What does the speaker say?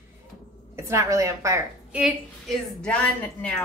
It's not really on fire. It is done now.